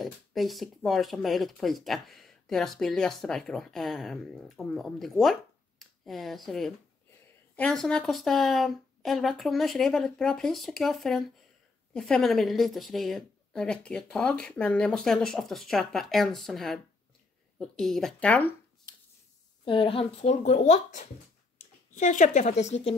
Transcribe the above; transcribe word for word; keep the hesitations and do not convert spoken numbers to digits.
basic varor som möjligt på Ica. Deras billigaste märke då, eh, om, om det går. Eh, så det är, en sån här kostar elva kronor, så det är väldigt bra pris tycker jag för en, det är femhundra milliliter, så det är ju, det räcker ju ett tag. Men jag måste ändå oftast köpa en sån här i veckan. För handtvål går åt. Sen köpte jag faktiskt lite